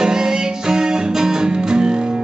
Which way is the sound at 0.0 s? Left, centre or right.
Centre.